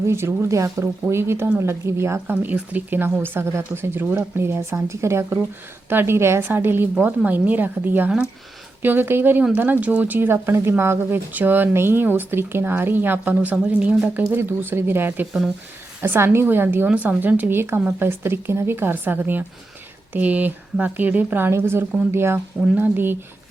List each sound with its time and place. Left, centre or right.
0.1 s speech: right
2.3 s speech: right
22.6 s speech: centre